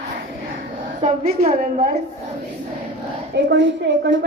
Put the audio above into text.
26 November 1949.